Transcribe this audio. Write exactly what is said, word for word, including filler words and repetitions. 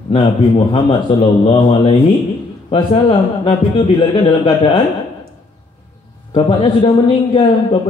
Nabi Muhammad Shallallahu Alaihi Wasallam. Nabi itu dilahirkan dalam keadaan bapaknya sudah meninggal. Bapak.